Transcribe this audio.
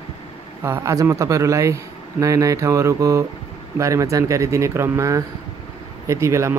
आज म तपाईहरुलाई नयाँ नयाँ ठाउँहरूको बारेमा जानकारी दिने क्रममा यति बेला म।